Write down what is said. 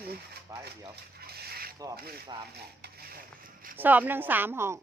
ไปเดี๋ยว สอบหนึ่งสามห้อง สอบหนึ่งสามห้อง